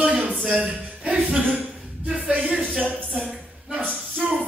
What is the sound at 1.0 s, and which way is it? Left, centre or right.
Music, right.